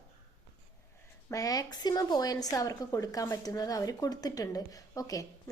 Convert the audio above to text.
Maximum points അവർക്ക് കൊടുക്കാൻ പറ്റുന്നത് അവർ കൊടുത്തിട്ടുണ്ട്. ഓക്കെ.